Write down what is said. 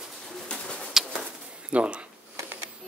No.